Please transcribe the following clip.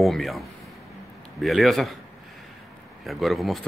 Múmia. Beleza? E agora eu vou mostrar.